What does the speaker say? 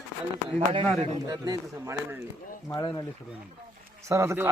ಇದು 16 ಇದು. 15 sir, ಮಳೆನಹಳ್ಳಿ. ಮಳೆನಲ್ಲಿ survey number. Sir, ಅದಕ್ಕೆ.